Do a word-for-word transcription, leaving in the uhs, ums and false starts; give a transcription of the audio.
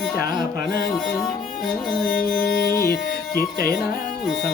จาพะนางเอ้ยจิตใจนางสัง